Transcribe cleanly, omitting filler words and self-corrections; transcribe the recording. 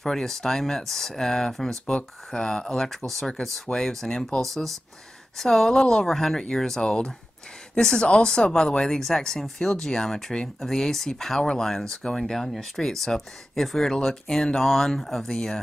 Proteus Steinmetz from his book Electrical Circuits, Waves, and Impulses. So a little over 100 years old. This is also, by the way, the exact same field geometry of the AC power lines going down your street. So if we were to look end on of the